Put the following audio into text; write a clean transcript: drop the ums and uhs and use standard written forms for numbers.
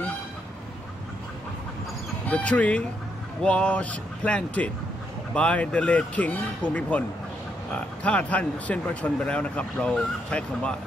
The tree was planted by the late King ภูมิพล ถ้าท่านสิ้นพระชนม์ไปแล้วนะครับ เราใช้คำว่า